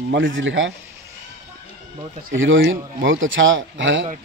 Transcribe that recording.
मनीष जी लिखा, हीरोइन बहुत अच्छा है।